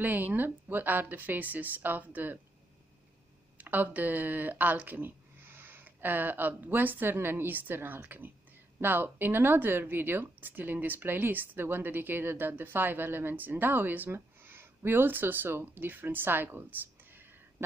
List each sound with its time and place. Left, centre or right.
0.0 s speech: right
3.5 s speech: right